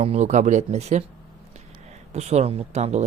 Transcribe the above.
Sorumluluğu kabul etmesi. Bu sorumluluktan dolayı.